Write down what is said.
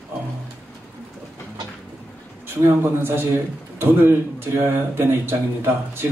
중요한 거는 사실 돈을 들여야 되는 입장입니다.